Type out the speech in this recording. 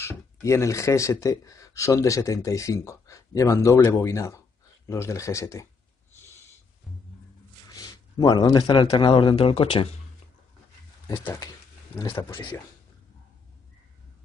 Y en el GST son de 75. Llevan doble bobinado los del GST. Bueno, ¿dónde está el alternador dentro del coche? Está aquí, en esta posición.